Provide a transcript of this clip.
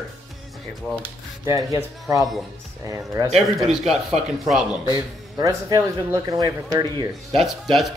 Okay, well, Dad, he has problems, and the rest of Everybody's got fucking problems. The rest of the family's been looking away for 30 years. That's.